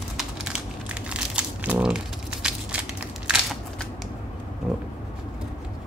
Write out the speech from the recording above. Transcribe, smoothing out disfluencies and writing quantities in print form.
Come on. Oh.